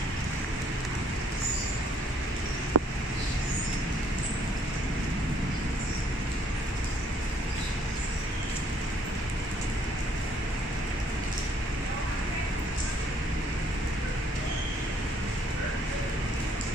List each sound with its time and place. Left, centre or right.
2.8 s vehicle: right